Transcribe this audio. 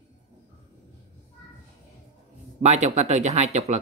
30 ta trừ cho 20 là.